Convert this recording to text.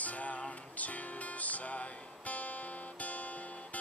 Sound to sight.